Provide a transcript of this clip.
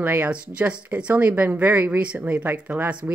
Layouts. Just, it's only been very recently, like the last week.